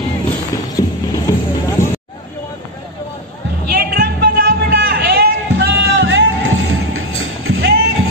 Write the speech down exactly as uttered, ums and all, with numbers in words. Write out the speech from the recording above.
ये ड्रम बजाओ बेटा, एक दो एक एक।